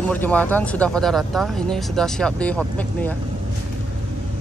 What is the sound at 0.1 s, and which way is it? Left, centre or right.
Speech, centre.